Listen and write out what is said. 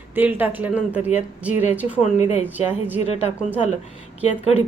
तेल टाकल्यानंतर यात जिऱ्याची फोडणी द्यायची आहे. जिरं टाकून झालं की यात कढी.